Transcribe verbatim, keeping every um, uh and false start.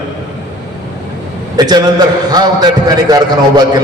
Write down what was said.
त्याच्यानंतर हा त्या ठिकाणी कारखाना उभा केला.